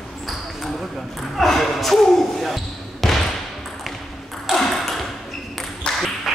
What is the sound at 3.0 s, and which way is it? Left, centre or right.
Basketball bounce, centre.